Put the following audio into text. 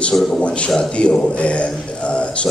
Sort of a one-shot deal, and so.